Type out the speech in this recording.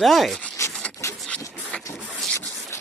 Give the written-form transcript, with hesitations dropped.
Day.